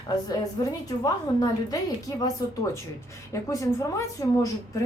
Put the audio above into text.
Зверніть увагу на людей, які вас оточують. Якусь інформацію можуть.